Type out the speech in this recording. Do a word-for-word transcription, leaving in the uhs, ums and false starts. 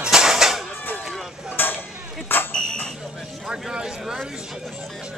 All right, guys, you ready?